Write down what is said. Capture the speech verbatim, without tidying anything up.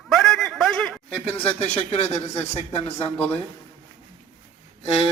Hepinize teşekkür ederiz desteklerinizden dolayı. Ee,